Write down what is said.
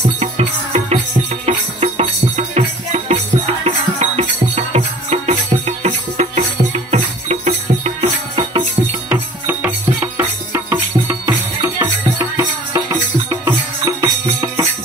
(no speech)